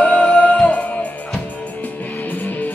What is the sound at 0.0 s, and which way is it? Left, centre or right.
Music, left.